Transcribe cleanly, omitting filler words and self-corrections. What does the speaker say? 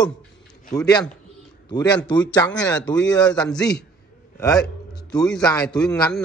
Túi đen, túi trắng hay là túi dằn di. Đấy, túi dài, túi ngắn.